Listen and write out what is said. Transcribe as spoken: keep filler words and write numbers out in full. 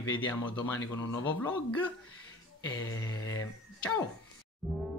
Vediamo domani con un nuovo vlog e ciao!